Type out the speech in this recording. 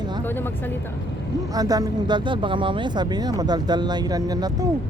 Ikaw na magsalita. Ang dami kong daldal. Baka mamaya sabi niya, madaldal na Iranian na to.